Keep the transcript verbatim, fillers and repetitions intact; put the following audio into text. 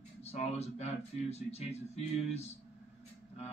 Saw it was a bad fuse, so you changed the fuse.